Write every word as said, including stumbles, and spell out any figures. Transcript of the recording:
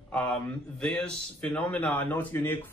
Um, these phenomena are not unique.